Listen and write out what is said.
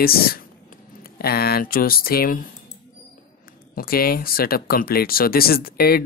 This and choose theme. Okay, setup complete. So this is it.